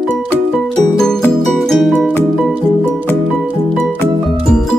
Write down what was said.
(no speech)